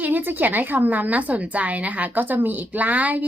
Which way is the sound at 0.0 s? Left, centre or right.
Right.